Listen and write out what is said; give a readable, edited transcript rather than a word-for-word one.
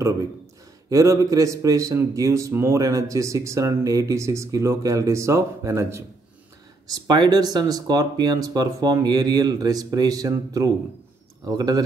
Aerobic respiration gives more energy, 686 kilocalories of energy. Spiders and scorpions perform aerial respiration through ఒకటది.